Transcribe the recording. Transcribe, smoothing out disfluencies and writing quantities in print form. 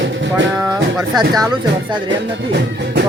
પણ વરસાદ ચાલુ છે, વરસાદ રેમ નથી.